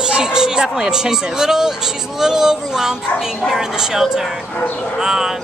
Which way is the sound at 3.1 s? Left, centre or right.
Centre.